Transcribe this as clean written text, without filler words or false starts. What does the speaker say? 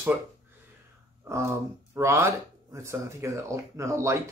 Foot rod. It's I think a light.